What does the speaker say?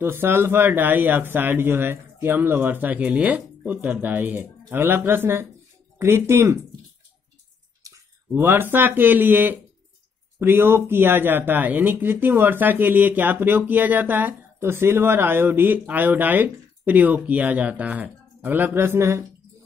तो sulphur dioxide जो है कि अम्ल वर्षा के लिए उत्तरदायी है। अगला प्रश्न है, कृत्रिम वर्षा के लिए प्रयोग किया जाता है, यानी कृत्रिम वर्षा के लिए क्या प्रयोग किया जाता है? तो सिल्वर आयोडाइड प्रयोग किया जाता है। अगला प्रश्न है,